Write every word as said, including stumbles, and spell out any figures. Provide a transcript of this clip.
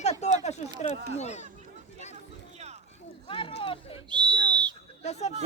Только что штрафной. Та совсем.